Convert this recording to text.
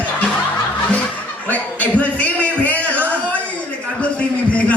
เฮ้ยไอ้เพื่อนซีมีเพลงอะเหรอ โอ้ยรายการเพื่อนซีมีเพลง